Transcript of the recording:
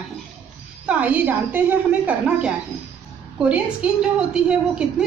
तो आइए जानते हैं हमें करना क्या है। कोरियन स्किन जो होती है वो कितने